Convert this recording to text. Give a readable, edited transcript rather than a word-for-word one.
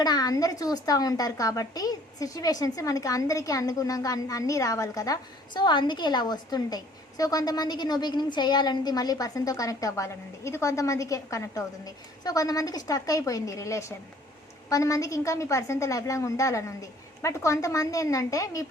ఇక్కడ అందరు చూస్తూ ఉంటారు కాబట్టి సిచ్యువేషన్స్ మనకి అందరికీ అనుగుణంగా అన్నీ రావాలి కదా. సో అందుకే ఇలా వస్తుంటాయి. సో కొంతమందికి న్యూ బిగినింగ్ చేయాలనేది, మళ్ళీ పర్సన్తో కనెక్ట్ అవ్వాలనుంది, ఇది కొంతమందికి కనెక్ట్ అవుతుంది. సో కొంతమందికి స్టక్ అయిపోయింది రిలేషన్, కొంతమందికి ఇంకా మీ పర్సన్తో లైఫ్ లాంగ్ ఉండాలని ఉంది. బట్ కొంతమంది ఏంటంటే మీ